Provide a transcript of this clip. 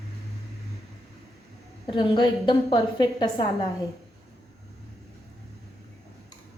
रंग एकदम परफेक्ट असा आला आहे.